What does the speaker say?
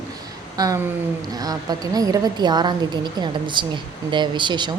பார்த்திங்கன்னா 26ஆம் தேதி அன்றைக்கி நடந்துச்சுங்க இந்த விசேஷம்.